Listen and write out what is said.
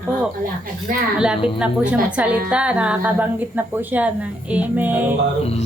Po. Malakad na. Malapit na po siya magsalita, nakakabanggit na po siya ng eme.